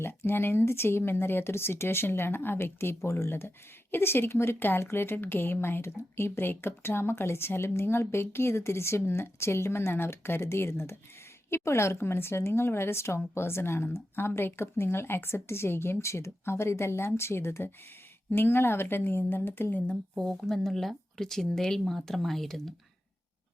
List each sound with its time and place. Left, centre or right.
0.0 s speech: left
3.0 s a woman's voice: left
20.3 s speech: centre